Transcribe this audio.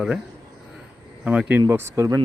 আমাকে ইনবক্স করবেন।